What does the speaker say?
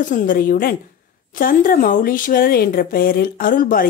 சுந்தரியுடன் சந்திர மௌலீஸ்வரர் என்ற பெயரில் அருள்பாலி.